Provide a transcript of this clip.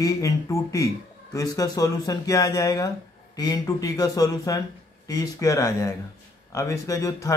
T into T, तो इसका solution क्या आ जाएगा, T into T का solution T square आ जाएगा। अब इसका जो थर्ड